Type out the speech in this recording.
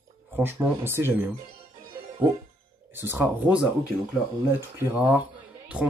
Franchement, on sait jamais. Hein. Oh, et ce sera Rosa. Ok, donc là, on a toutes les rares.